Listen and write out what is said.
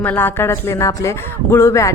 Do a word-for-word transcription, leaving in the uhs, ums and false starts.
मला आखाड्यातले ना आपले गुळुबे.